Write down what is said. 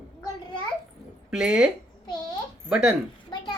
Play button.